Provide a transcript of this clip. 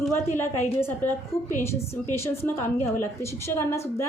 सुरुवातीला काही दिवस आपल्याला खूप पेशन्सनं काम घ्यावं लागते. शिक्षकांनासुद्धा.